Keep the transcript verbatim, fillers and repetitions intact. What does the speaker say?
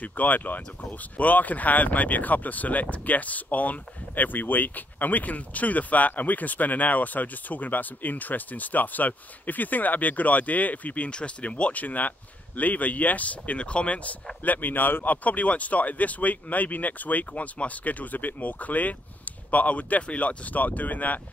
Guidelines, of course, where I can have maybe a couple of select guests on every week and we can chew the fat and we can spend an hour or so just talking about some interesting stuff. So if you think that'd be a good idea, if you'd be interested in watching that, leave a yes in the comments, let me know. I probably won't start it this week, maybe next week once my schedule's a bit more clear, but I would definitely like to start doing that.